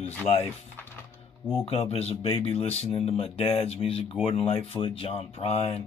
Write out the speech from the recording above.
Life. Woke up as a baby listening to my dad's music, Gordon Lightfoot, John Prine.